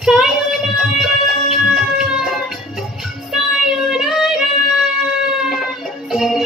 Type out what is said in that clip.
Sayonara, sayonara.